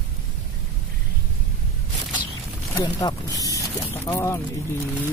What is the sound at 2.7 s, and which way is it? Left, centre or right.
Speech, centre.